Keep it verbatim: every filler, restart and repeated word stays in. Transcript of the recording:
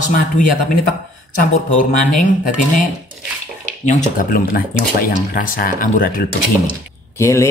Madu ya, tapi ini tak campur baur maning. Tadi ini nyong juga belum pernah nyoba yang rasa amburadul begini. Gele.